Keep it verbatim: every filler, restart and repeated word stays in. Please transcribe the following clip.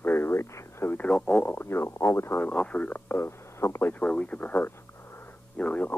Very rich, so we could all, all you know, all the time offer us someplace where we could rehearse. You know,